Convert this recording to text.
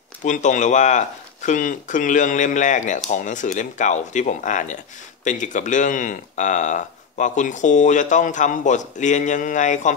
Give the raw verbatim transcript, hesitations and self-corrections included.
พูดตรงเลยว่าครึ่งครึ่งเรื่องเล่มแรกเนี่ยของหนังสือเล่มเก่าที่ผมอ่านเนี่ยเป็นเกี่ยวกับเรื่องอว่าคุณครูจะต้องทำบทเรียนยังไงความ